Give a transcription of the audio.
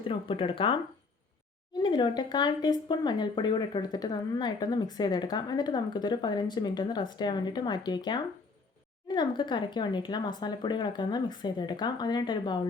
ഇതിന് ഉപ്പിട്ടെടുക്കാം. ഇനി ഇതിലോട്ട് 1/4 ടീസ്പൂൺ മഞ്ഞൾപ്പൊടി കൂടെ ഇട്ടെടുത്തിട്ട് നന്നായിട്ടൊന്ന് മിക്സ് ചെയ്തെടുക്കാം. എന്നിട്ട് നമുക്കിതൊരു 15 മിനിറ്റ് ഒന്ന് റെസ്റ്റ് ചെയ്യാൻ വേണ്ടിയിട്ട് മാറ്റി വയ്ക്കാം. ഇനി നമുക്ക് കറിക്ക് വേണ്ടിയിട്ടുള്ള മസാലപ്പൊടികളൊക്കെ ഒന്ന് മിക്സ് ചെയ്തെടുക്കാം. അതിനായിട്ടൊരു ബൗളിൽ